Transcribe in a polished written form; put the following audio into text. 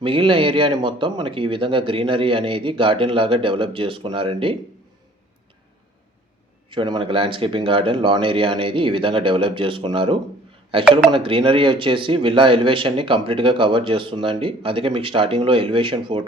మిగిలిన ఏరియాని మొత్తం మనకి ఈ విధంగా గ్రీనరీ అనేది గార్డెన్ లాగా డెవలప్ చేసుకున్నారండి. చూడండి, మనకి landscaping garden, lawn area అనేది ఈ విధంగా డెవలప్ చేసుకున్నారు. యాక్చువల్గా మన గ్రీనరీ వచ్చేసి విల్లా ఎలివేషన్ని కంప్లీట్గా కవర్ చేస్తుందండి. అందుకే మీకు స్టార్టింగ్లో ఎలివేషన్ ఫోటో.